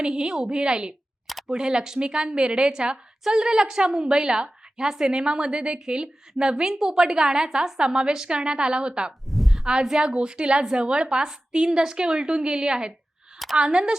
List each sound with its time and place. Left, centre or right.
0.0 s a woman's voice: centre
9.3 s a sound: centre
9.6 s a woman's voice: centre